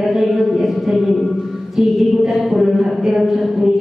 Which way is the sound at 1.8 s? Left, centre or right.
Centre.